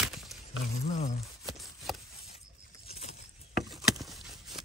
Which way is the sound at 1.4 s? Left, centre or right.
Centre.